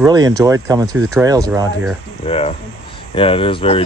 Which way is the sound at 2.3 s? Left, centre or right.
Left.